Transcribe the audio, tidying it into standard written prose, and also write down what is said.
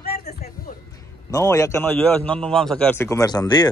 Verde seguro. No, ya que no llueva, si no nos vamos a quedar sin comer sandías.